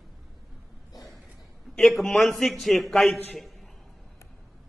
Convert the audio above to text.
એક માનસિક છે, એક કાયિક છે.